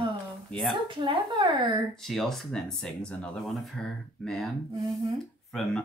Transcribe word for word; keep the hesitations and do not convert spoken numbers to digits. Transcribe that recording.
Yeah. So clever. She also then sings another one of her men Mm-hmm. from